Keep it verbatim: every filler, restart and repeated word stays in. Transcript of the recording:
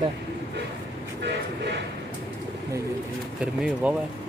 नहीं गर्मी भी वाह है।